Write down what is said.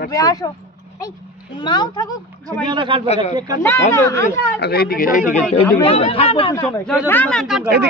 আসো, মাও থাকুক সবাই। না না, এইদিকে এইদিকে এইদিকে। না না।